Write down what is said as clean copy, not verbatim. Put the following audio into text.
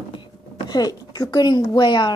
Hey, you're getting way out.